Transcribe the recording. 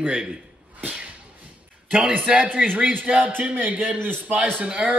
Gravy. Tony Chachere's reached out to me and gave me this spice and herb.